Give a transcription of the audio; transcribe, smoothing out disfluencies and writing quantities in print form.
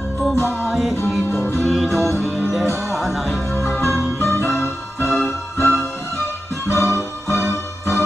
お前一人の身ではない。